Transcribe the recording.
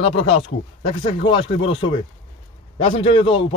Na procházku. Jak se chováš k Liborosovi? Já jsem tě to.